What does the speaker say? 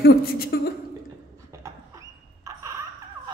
이거 진짜.